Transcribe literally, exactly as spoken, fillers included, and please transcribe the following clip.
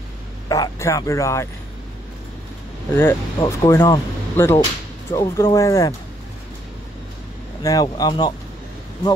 That can't be right. Is it? What's going on? Little, who's going to wear them? No, I'm not. I'm not.